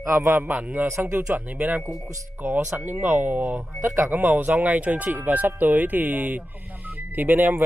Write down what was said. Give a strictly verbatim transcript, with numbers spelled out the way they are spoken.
À, và bản xăng tiêu chuẩn thì bên em cũng có sẵn những màu, tất cả các màu giao ngay cho anh chị. Và sắp tới thì thì bên em về.